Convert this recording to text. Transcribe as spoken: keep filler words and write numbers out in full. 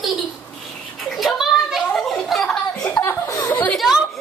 Come on, man. Don't.